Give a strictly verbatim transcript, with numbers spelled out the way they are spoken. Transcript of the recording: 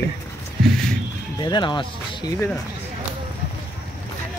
বেদনা আসছে, সেই বেদনা।